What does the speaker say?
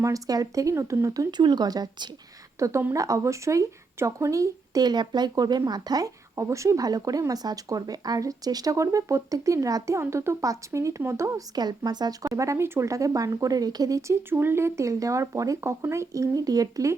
আমার স্ক্যাল্প থেকে নতুন নতুন চুল গজাচ্ছে। তো তোমরা অবশ্যই যখনই তেল অ্যাপ্লাই করবে মাথায়, অবশ্যই ভালো করে ম্যাসাজ করবে আর চেষ্টা করবে প্রত্যেক দিন রাতে অন্তত 5 মিনিট মতো স্ক্যাল্প ম্যাসাজ। এবার আমি চুলটাকে বান করে রেখে দিচ্ছি। চুলে তেল দেওয়ার পরে কখনোই ইমিডিয়েটলি।